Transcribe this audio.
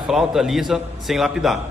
Flauta lisa sem lapidar.